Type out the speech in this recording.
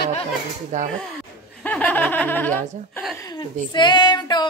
और कर दी थी दावत, और आ जा। तो देखिए। सेम।